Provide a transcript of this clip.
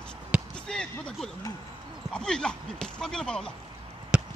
Tu sais, tu vas d'accord, là. Appuie là, bien. Prends bien le ballon là.